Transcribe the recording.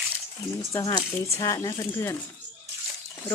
อันนี้สหัสเดชะนะเพื่อนๆ